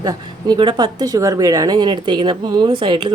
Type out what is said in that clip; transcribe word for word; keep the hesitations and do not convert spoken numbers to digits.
ഇതാ എനിക്കിവിടെ പത്ത് ഷുഗർ ബീഡാണ് ഞാൻ എടുത്തേക്കുന്നത്. അപ്പോൾ മൂന്ന് സൈഡിൽ.